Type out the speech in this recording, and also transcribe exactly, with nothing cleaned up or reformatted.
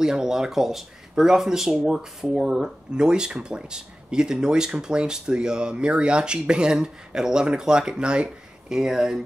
On a lot of calls. Very often this will work for noise complaints. You get the noise complaints, the uh, mariachi band at eleven o'clock at night, and